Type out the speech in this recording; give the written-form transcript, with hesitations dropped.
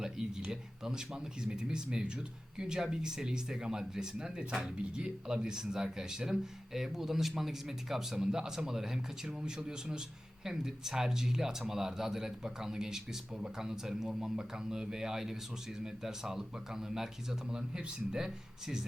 İlgili danışmanlık hizmetimiz mevcut. Güncel bilgisayarlı Instagram adresimden detaylı bilgi alabilirsiniz arkadaşlarım. Bu danışmanlık hizmeti kapsamında atamaları hem kaçırmamış oluyorsunuz hem de tercihli atamalarda Adalet Bakanlığı, Gençlik ve Spor Bakanlığı, Tarım Orman Bakanlığı veya Aile ve Sosyal Hizmetler, Sağlık Bakanlığı merkezi atamaların hepsinde sizlere